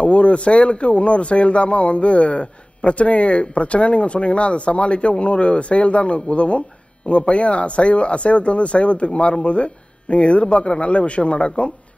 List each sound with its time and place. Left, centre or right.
0.0 s a man's voice: left